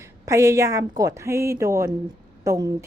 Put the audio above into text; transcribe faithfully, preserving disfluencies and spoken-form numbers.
พยายามกดให้โดนตรง